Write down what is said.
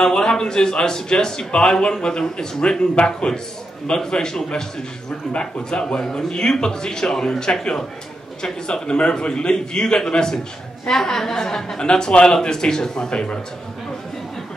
What happens is I suggest you buy one where it's written backwards. The motivational message is written backwards. That way, when you put the t-shirt on and check yourself in the mirror before you leave, you get the message. And that's why I love this t-shirt. It's my favorite.